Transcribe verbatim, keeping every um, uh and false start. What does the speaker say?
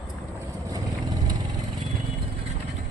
(no speech)